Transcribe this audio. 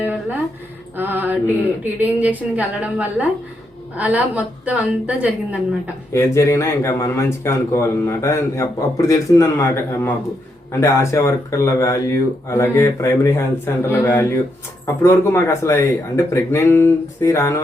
వల్ల టీటీ ఇంజక్షన్కి వెళ్ళడం వల్ల అలా మొత్తం అంతా జరిగిందనమాట. ఏది జరిగినా ఇంకా మన మంచిగా అనుకోవాలన్నమాట. అప్పుడు తెలిసిందన్నమాట మాకు, అంటే ఆశా వర్కర్ల వాల్యూ, అలాగే ప్రైమరీ హెల్త్ సెంటర్ల వాల్యూ. అప్పటి వరకు మాకు అసలు అంటే ప్రెగ్నెన్సీ రాని.